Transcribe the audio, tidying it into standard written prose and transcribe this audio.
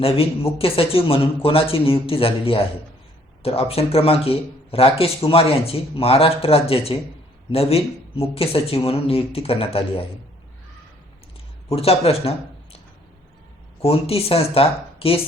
नवीन मुख्य सचिव म्हणून कोणाची नियुक्ती झालेली आहे? तर ऑप्शन क्रमांक ए, राकेश कुमार यांची महाराष्ट्र राज्याचे नवीन मुख्य सचिव म्हणून नियुक्ती करण्यात आली आहे. पुढचा प्रश्न, कोणती संस्था के.